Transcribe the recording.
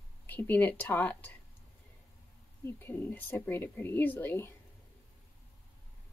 Keeping it taut, you can separate it pretty easily.